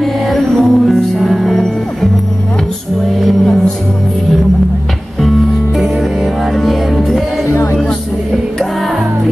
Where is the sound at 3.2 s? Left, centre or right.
Centre.